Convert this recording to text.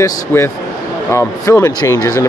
This with filament changes, and